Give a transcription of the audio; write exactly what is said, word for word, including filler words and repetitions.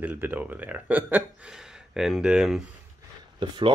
Little bit over there. And um, the floor.